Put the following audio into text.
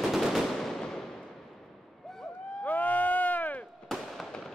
Hey!